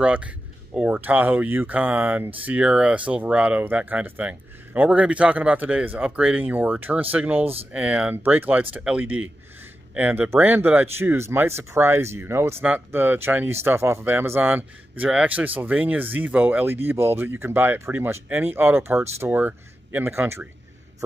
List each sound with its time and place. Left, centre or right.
0.0 s speech: centre